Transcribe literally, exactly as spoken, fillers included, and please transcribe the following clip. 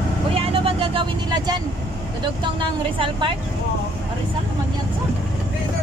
Kuya, ano bang gagawin nila dyan? Dudugtong ng Rizal Park? Oo. Rizal naman yan, sir.